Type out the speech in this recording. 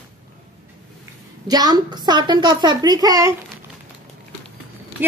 जाम satin का fabric है। ये।